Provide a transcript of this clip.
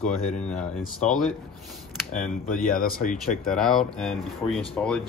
Go ahead and install it. But yeah, that's how you check that out. And before you install it,